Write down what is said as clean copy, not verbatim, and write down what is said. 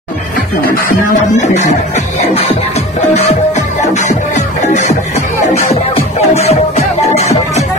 From.